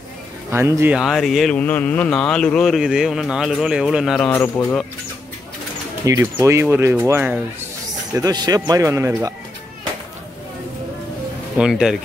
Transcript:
5 6 7 இன்னும் 4 ரோ இருக்குது. இன்னும் 4 ரோவில் எவ்வளோ நேரம் ஆற போதோ. இப்படி போய் ஒரு ஏதோ ஷேப் மாதிரி வந்துன்னு இருக்கா. ஓனிட்டா இருக்கு.